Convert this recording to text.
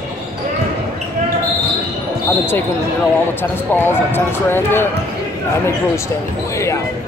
I've been taking, you know, all the tennis balls and tennis racket, and I make Willie stand way out.